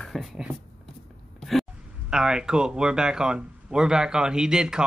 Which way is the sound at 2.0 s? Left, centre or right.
Centre.